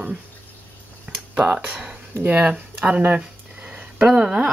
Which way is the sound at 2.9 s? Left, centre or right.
Right.